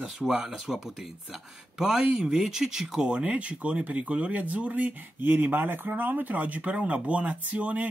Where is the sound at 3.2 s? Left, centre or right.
Right.